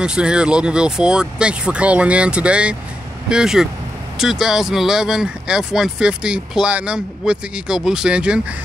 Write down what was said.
Livingston here at Loganville Ford. Thank you for calling in today. Here's your 2011 F-150 Platinum with the EcoBoost engine.